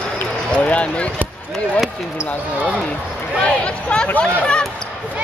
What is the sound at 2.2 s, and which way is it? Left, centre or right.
Speech, left.